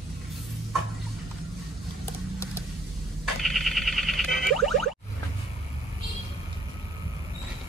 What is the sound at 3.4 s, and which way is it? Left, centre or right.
Boing, centre.